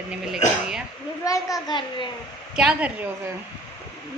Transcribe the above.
करने में लगी हुई है। ड्राइंग का कर रहे हैं। क्या कर रहे हो फिर?